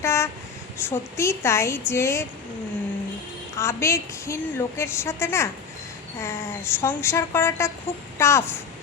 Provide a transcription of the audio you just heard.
সত্যিই তাই যে আবেগহীন লোকের সাথে না সংসার করাটা খুব টাফ।